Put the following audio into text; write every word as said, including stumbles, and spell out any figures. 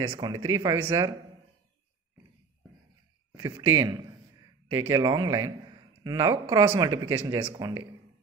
చేసుకోండి. Three five are fifteen. Take a long line. Now cross multiplication చేసుకోండి.